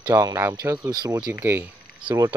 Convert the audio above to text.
ចងដើមឈើគឺស្រួលជាងគេស្រួល។